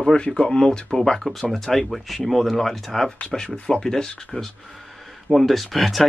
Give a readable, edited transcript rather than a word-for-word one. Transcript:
If you've got multiple backups on the tape, which you're more than likely to have, especially with floppy disks, because one disc per tape.